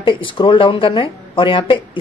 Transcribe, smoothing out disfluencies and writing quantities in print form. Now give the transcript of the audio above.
पे scroll down करना है और यहाँ पे।